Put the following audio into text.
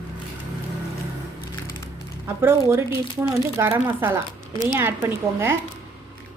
அப்புறம் 1 டீஸ்பூன் வந்து கரம் மசாலா, இதையும் ஆட் பண்ணிக்கோங்க.